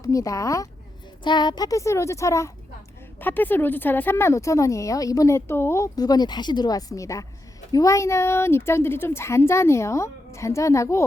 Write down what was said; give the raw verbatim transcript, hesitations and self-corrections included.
예쁩니다. 자, 파페스 로즈 철화. 파페스 로즈 철화 삼만 오천 원이에요. 이번에 또 물건이 다시 들어왔습니다. 이 아이는 입장들이 좀 잔잔해요. 잔잔하고.